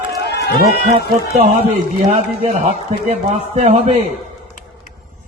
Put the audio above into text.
রক্ষা করতে হবে, জিহাদিদের হাত থেকে বাঁচতে হবে।